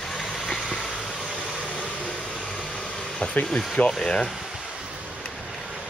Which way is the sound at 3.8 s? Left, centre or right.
Left.